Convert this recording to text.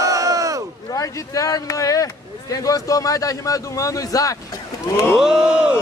Por ordem de término aí, quem gostou mais da rima do mano Isaac?